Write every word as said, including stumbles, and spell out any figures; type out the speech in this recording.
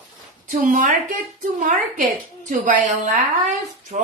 To market, to market, to buy a life.